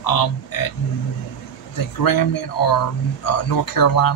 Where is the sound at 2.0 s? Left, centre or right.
Left.